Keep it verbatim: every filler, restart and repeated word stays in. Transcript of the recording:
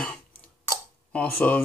Off of.